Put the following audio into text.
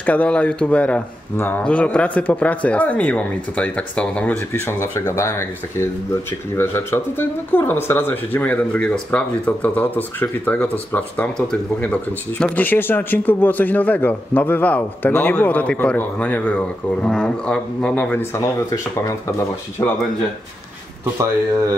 Dola youtubera. No, dużo pracy po pracy jest. Ale miło mi tutaj tak z tobą, tam ludzie piszą, zawsze gadają jakieś takie dociekliwe rzeczy, a tutaj no kurwa, no sobie razem siedzimy, jeden drugiego sprawdzi, to skrzypi tego, to sprawdź tamto, tych dwóch nie dokręciliśmy. No w dzisiejszym odcinku było coś nowego, nowy wał, tego nie było do tej pory. No nie było, kurwa. A no, nowy Nissanowy, to jeszcze pamiątka dla właściciela będzie. Tutaj.